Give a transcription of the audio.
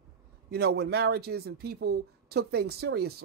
You know, when marriages and people took things seriously.